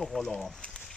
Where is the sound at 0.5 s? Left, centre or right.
Left.